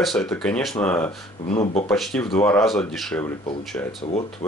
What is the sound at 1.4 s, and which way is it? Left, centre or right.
Speech, left.